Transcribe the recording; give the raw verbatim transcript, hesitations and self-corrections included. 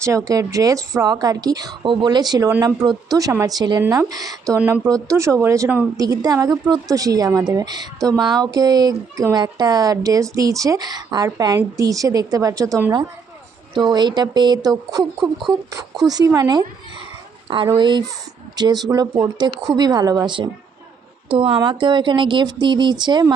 ওকে dress, frock আর কি। ও বলেছিল, ওর নাম প্রত্যুষ, আমার ছেলের নাম, তো ওর নাম প্রত্যুষ। ও বলেছিল দিদিতে আমাকে প্রত্যুষই জামা দেবে। তো মা ওকে একটা ড্রেস দিয়েছে আর প্যান্ট দিয়েছে, দেখতে পাচ্ছ তোমরা। তো এইটা পেয়ে তো খুব খুব খুব খুশি মানে, আর ওই ড্রেসগুলো পরতে খুবই ভালোবাসে। তো আমাকেও এখানে গিফট দিয়ে দিচ্ছে।